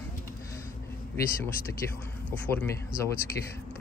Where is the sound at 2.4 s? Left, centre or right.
Centre.